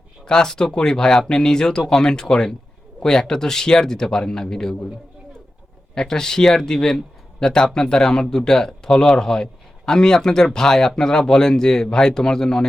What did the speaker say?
কাজ তো করি ভাই, আপনি নিজেও তো কমেন্ট করেন, কই একটা তো শেয়ার দিতে পারেন না ভিডিওগুলি। একটা শেয়ার দিবেন যাতে আপনার দ্বারা আমার দুটা ফলোয়ার হয়। আমি আপনাদের ভাই, আপনারা বলেন যে ভাই তোমার জন্য অনেক।